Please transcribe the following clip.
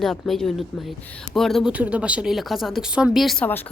Atmayı unutmayın. Bu arada bu turda başarıyla kazandık. Son bir savaş.